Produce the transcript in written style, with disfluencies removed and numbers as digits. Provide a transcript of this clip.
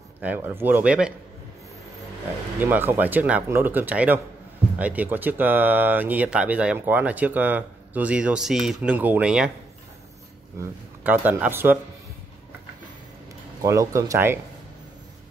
Đấy, gọi là vua đầu bếp ấy. Đấy, nhưng mà không phải chiếc nào cũng nấu được cơm cháy đâu. Đấy, thì có chiếc như hiện tại bây giờ em có là chiếc Zojirushi nưng gù này nhé. Cao tần áp suất, có nấu cơm cháy.